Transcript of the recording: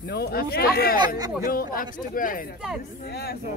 No axe to grind. No axe to grind.